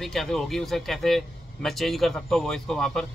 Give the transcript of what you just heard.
कैसे होगी, उसे कैसे मैं चेंज कर सकता हूँ वॉइस को वहाँ पर।